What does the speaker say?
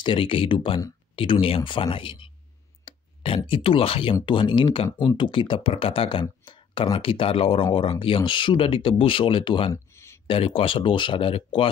Misteri kehidupan di dunia yang fana ini. Dan itulah yang Tuhan inginkan untuk kita perkatakan, karena kita adalah orang-orang yang sudah ditebus oleh Tuhan dari kuasa dosa, dari kuasa.